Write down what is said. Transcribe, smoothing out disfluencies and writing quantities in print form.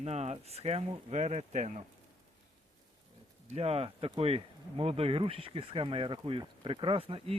На схему веретено. Для такої молодої грушечки схема, я рахую, прекрасна і